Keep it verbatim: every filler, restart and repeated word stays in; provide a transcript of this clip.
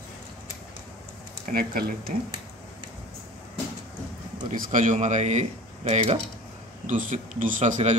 Connect कर लेते हैं। और इसका जो हमारा ये रहेगा दूसरी दूसरा सिरा जो।